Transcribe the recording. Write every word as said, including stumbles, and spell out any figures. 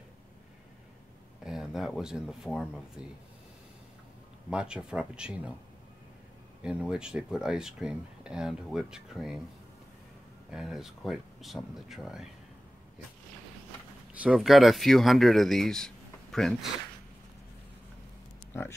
And that was in the form of the matcha frappuccino, in which they put ice cream and whipped cream, and it's quite something to try. Yeah. So I've got a few hundred of these prints. Not